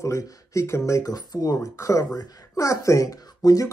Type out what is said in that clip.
Hopefully he can make a full recovery. And I think when you